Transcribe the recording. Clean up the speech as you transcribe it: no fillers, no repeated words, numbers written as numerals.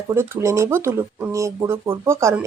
করে তুলে নেব, তুলে নিয়ে গুঁড়ো করব, কারণ।